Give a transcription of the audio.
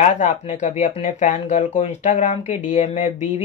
आपने कभी अपने फैन गर्ल को इंस्टाग्राम के डीएम में बीवी?